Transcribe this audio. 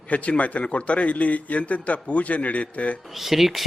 ಹೆಚ್ಚಿನ ಮಾಹಿತಿಯನ್ನು ಕೊಡ್ತಾರೆ. ಇಲ್ಲಿ ಎಂತೆಂಥ ಪೂಜೆ ನಡೆಯುತ್ತೆ? ಶ್ರೀ.